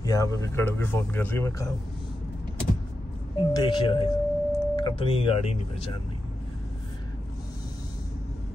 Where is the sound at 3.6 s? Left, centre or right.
Centre.